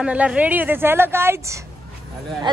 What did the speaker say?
जानलाई रेडी हुँदैछ। Hello guys.